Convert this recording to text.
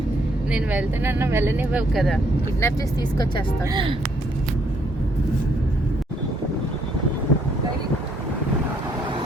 నేను వెళ్తానన్నా వెళ్ళనివ్వవు కదా, కిడ్నాప్ చేసి తీసుకొచ్చేస్తాను.